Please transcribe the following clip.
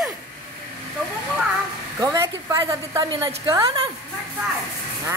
Então vamos lá. Como é que faz a vitamina de cana? Como é que faz?